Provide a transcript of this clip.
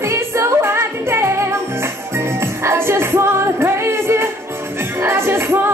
So I can dance. I just wanna praise you. I just want.